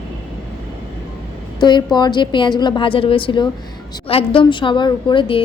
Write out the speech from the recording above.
তো এরপর যে পেঁয়াজগুলো ভাজা রয়েছিল একদম সবার উপরে দিয়ে।